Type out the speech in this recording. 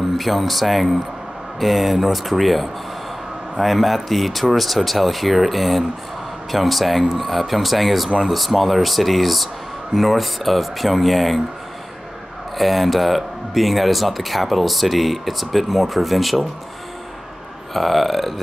Pyongsong in North Korea. I'm at the tourist hotel here in Pyongsong. Pyongsong is one of the smaller cities north of Pyongyang, and being that it's not the capital city, it's a bit more provincial.